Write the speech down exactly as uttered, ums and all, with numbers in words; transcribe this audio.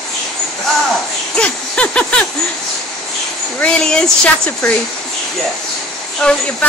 Ah! It really is shatterproof. Yes. Oh, you're back.